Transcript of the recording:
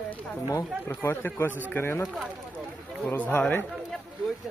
Тому приходьте, Косівський ринок у розгарі.